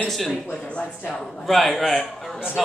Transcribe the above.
Sleep with her. Let's tell her. Right.